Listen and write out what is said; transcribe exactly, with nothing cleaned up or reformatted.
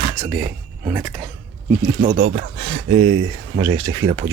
Sobie monetkę. No dobra. Yy, może jeszcze chwilę.